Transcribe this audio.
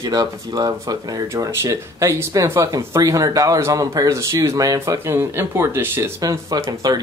Shit up if you love fucking Air Jordan shit. Hey, you spend fucking $300 on them pairs of shoes, man. Fucking import this shit. Spend fucking 30.